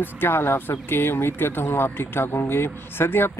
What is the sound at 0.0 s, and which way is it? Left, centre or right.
Speech, left.